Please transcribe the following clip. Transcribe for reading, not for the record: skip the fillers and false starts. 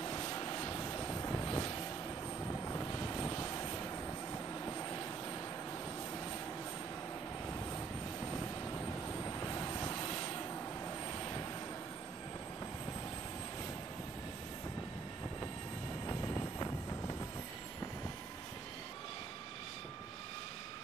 (no speech)